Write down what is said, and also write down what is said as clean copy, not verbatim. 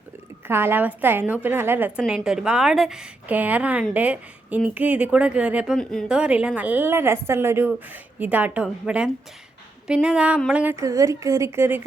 കാലാവസ്ഥ ആയിരുന്നു. പിന്നെ നല്ല രസമുണ്ടായിരുന്നു. ഒരുപാട് കയറാണ്ട്. എനിക്ക് ഇതിൽ കൂടെ കയറിയപ്പം എന്തോ അറിയില്ല, നല്ല രസമുള്ളൊരു ഇതാട്ടോ ഇവിടെ. പിന്നെ അതാ നമ്മളിങ്ങനെ കയറി കയറി കയറി.